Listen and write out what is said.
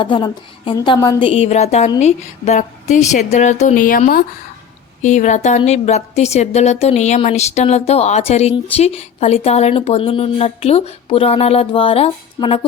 కథనం. ఎంతమంది ఈ వ్రతాన్ని భక్తి శ్రద్ధలతో నియమ నిష్టలతో ఆచరించి ఫలితాలను పొందుతున్నట్లు పురాణాల ద్వారా మనకు.